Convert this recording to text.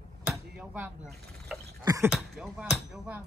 Đi dấu vang được. Dấu vang, dấu vang.